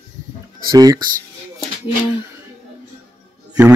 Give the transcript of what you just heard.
Six. Yeah. You.